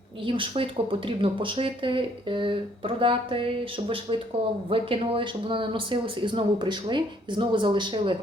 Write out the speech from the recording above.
Їм швидко потрібно пошити, продати, щоб ви швидко викинули, щоб воно не носилося, і знову прийшли, і знову залишили.